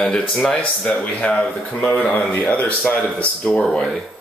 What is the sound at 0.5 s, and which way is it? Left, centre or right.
Speech, left.